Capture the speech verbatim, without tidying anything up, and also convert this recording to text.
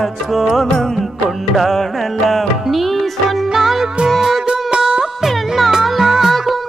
கோலம் கொண்டாடலாம். நீ சொன்னால் போதுமா பெண்ணாலாகுமா?